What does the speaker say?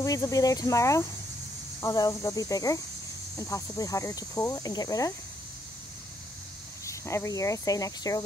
The weeds will be there tomorrow, although they'll be bigger and possibly harder to pull and get rid of. Every year I say next year will